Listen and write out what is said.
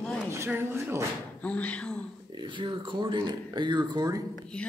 Turn the light on. I don't know how. If you're recording, are you recording? Yeah.